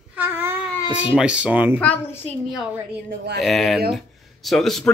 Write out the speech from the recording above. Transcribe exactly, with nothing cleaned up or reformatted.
Hi. This is my son. Probably seen me already in the last And video. So this is pretty